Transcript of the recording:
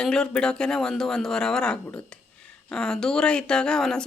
Bengaluru ಬಿಡೋಕೆ 1-1.5 hour ಆಗಿಬಿಡುತ್ತೆ. ದೂರ ಇದ್ದಾಗ ಒಂದೊಂದು.